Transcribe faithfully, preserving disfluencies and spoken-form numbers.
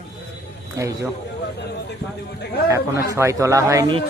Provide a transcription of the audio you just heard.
এই যে এখনো ছয় তোলা হয়নি।